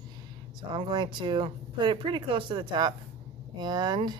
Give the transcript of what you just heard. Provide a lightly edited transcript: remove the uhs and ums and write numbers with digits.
So I'm going to put it pretty close to the top and